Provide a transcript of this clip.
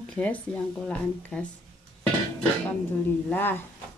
Guys, yang kulaan gas. Alhamdulillah.